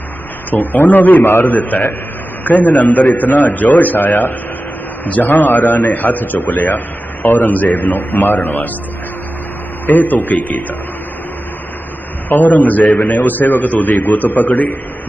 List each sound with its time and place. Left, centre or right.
0.5 s a man's voice: left
9.8 s a man's voice: left
12.3 s a man's voice: left